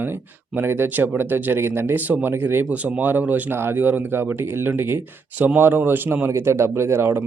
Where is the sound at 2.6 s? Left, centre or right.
Centre.